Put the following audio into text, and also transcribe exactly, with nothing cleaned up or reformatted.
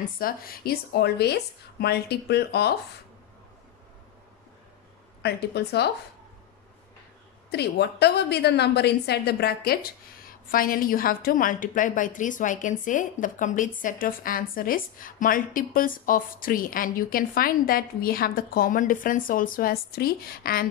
Answer is always multiple of multiples of three. Whatever be the number inside the bracket, finally you have to multiply by three. So I can say the complete set of answer is multiples of three, and you can find that we have the common difference also as three and